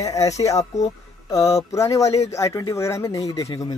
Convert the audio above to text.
ऐसे आपको पुराने वाले i20 वगैरह में नहीं देखने को मिलते।